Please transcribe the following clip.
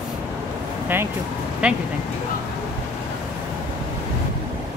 Thank you, thank you, thank you.